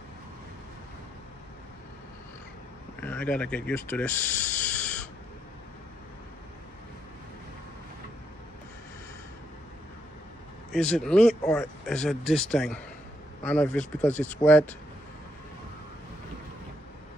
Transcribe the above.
I gotta get used to this. Is it me or is it this thing? I don't know if it's because it's wet.